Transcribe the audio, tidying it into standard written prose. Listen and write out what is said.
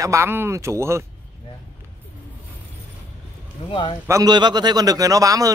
Bám chủ hơn. Đúng rồi. Bác nuôi bác có thấy con đực này nó bám hơn.